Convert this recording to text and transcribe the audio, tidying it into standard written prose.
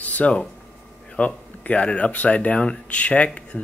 So, oh, got it upside down. Check